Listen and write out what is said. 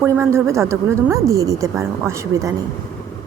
পরিমাণ ধরবে ততগুলো তোমরা দিয়ে দিতে পারো, অসুবিধা নেই।